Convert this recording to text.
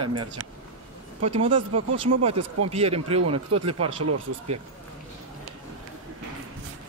Mergem. Poate mă dați după col și mă bateți cu pompieri împreună, că tot le par și lor suspect.